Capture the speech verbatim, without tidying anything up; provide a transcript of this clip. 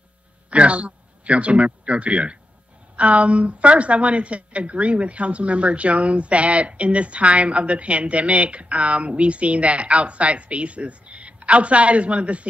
Yes, Um, Councilmember Gauthier. Um, first, I wanted to agree with Councilmember Jones that in this time of the pandemic, um, we've seen that outside spaces, outside is one of the